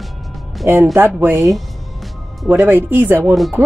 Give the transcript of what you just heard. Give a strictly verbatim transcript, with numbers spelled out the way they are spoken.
And that way, whatever it is I want to grow.